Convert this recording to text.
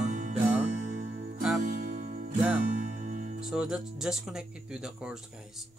Down, up, down. So that's just connect it with the chords, guys.